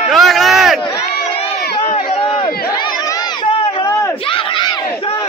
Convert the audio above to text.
Jai Ganesh.